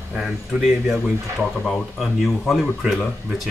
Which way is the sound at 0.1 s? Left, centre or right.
Centre.